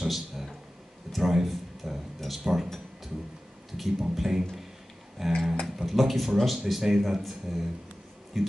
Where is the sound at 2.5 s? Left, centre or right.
Centre.